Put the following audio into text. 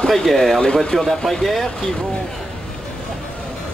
D'après-guerre, les voitures d'après-guerre qui vont...